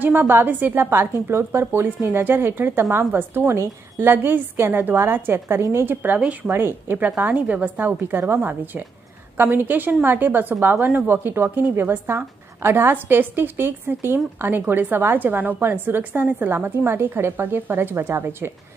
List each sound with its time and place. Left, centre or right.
0.0 s a woman's voice: right
6.1 s speech: centre
6.5 s a woman's voice: right